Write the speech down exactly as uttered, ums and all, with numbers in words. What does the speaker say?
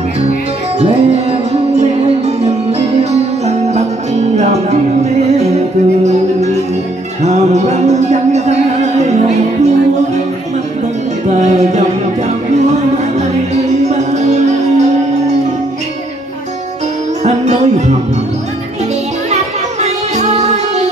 Lén lén nhìn em lăn bắt lòng em cười, hàm răng trắng xanh hồng thua, mắt bất tờ dòng trong bay bay. Anh nói thầm. Đẹp lắm mây ơi.